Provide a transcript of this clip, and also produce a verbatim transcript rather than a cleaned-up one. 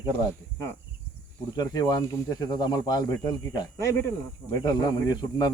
Acre राहते. हा. पुढच्या वर्षी वाहन तुमच्या शेतात आम्हाला पाहायला भेटेल की काय? नाही, भेटेल ना. भेटेल ना, म्हणजे सुटणार.